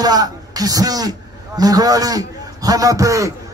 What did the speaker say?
Kisii, Migori, Homa Bay.